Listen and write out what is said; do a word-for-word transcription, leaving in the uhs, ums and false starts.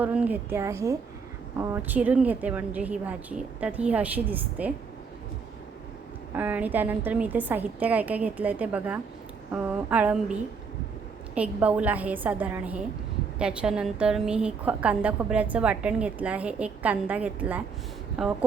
करून घेते आहे, चिरून घेते म्हणजे ही भाजी. तर ही अशी दिसते. आणि त्यानंतर मी इथे साहित्य काय काय घेतलं आहे ते बघा. अळंबी एक बाऊल आहे साधारण हे. त्याच्यानंतर मी ही खो कांदा खोबऱ्याचं वाटण घेतलं आहे, एक कांदा घेतला आहे.